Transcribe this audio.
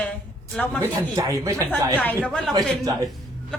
เรามา ไม่ทันใจไม่ทันใจ แล้วว่าเราเป็น ไม่ทันใจ เรา